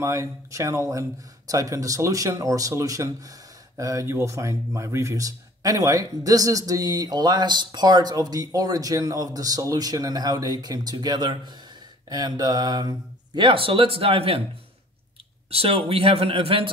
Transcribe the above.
My channel and type in the Soulution or Soulution, you will find my reviews. Anyway, this is the last part of the origin of the Soulution and how they came together. And yeah, so let's dive in. So we have an event.